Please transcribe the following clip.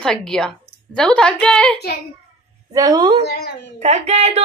थक गया। जहू थक गए, जहू थक गए।